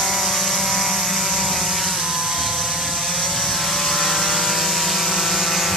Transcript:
(no speech)